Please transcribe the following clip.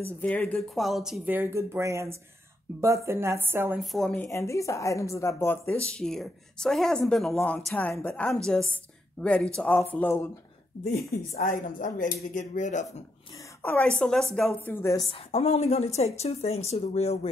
Very good quality, very good brands, but they're not selling for me. And these are items that I bought this year. So it hasn't been a long time, but I'm just ready to offload these items. I'm ready to get rid of them. All right, so let's go through this. I'm only going to take two things to the RealReal.